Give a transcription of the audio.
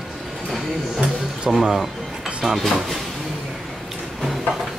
សុំសាកបន្តិច។